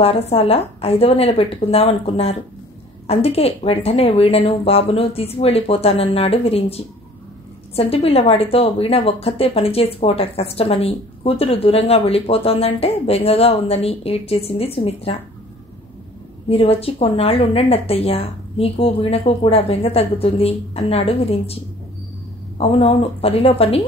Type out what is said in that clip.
బారసాల 5వ నెల పెట్టుకుందామనుకున్నారు. అందుకే వెంటనే వీణను బాబును తీసుకువెళ్ళిపోతానన్నాడు విరించి. చంటిపిల్లవాడితో వీణ ఒక్కతే పనిచేసుకోవటం కష్టమని, కూతురు దూరంగా వెళ్ళిపోతోందంటే బెంగగా ఉందని ఏడ్చేసింది సుమిత్ర. మీరు వచ్చి కొన్నాళ్ళు ఉండండి అత్తయ్యా, మీకు వీణకు కూడా బెంగ తగ్గుతుంది అన్నాడు విరించి. అవునవును, పనిలో పని.